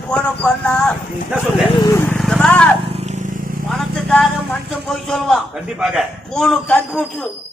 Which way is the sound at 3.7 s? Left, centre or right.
Centre.